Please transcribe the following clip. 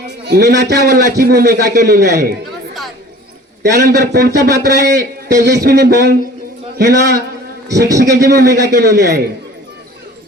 मीनाच्या वल्लाची भूमिका केलेली आहे. त्यानंतर पुढचं पात्र आहे तेजस्विनी भोंग, हिनं शिक्षिकेची भूमिका केलेली आहे.